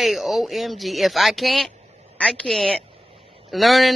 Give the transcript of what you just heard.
OMG. If I can't, I can't. Learning.